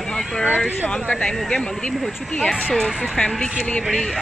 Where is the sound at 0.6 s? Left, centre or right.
Centre.